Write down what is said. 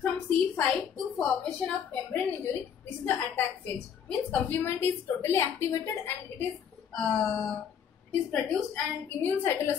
From C5 to formation of membrane injury, this is the attack phase. Means complement is totally activated and it is produced and immune cytolysis.